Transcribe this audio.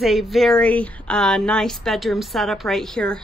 A very nice bedroom setup right here.